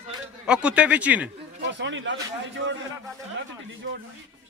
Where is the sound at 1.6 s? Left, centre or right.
Right.